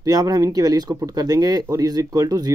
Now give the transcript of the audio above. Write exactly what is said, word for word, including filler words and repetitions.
तो यहाँ पर हम इनकी वैल्यूज को पुट कर देंगे और is equal to zero.